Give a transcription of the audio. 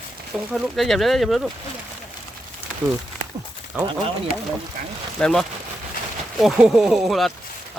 ตรงเขาลูกได้เหยียบได้เหยียบแล้วลูก เอา แม่นบ่ โอ้โหลัด